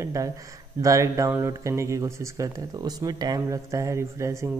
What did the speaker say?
Direct download करने की कोशिश करते हैं, तो उसमें टाइम लगता है, रिफ्रेशिंग।